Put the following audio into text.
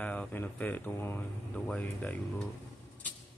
Have an effect on the way that you look.